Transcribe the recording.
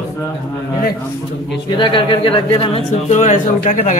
सीधा कर करके रख देना ना, सूप तो ऐसा उठा के।